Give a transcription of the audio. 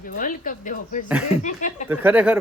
World cup દેવો પડશે. તો ખરેખર.